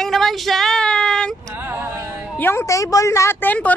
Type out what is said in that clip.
Naman siya. Yung table natin,